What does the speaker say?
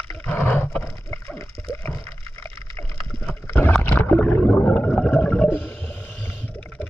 (no speech)